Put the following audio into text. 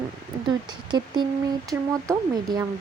2 থেকে 3 মিনিটের মতো মিডিয়াম।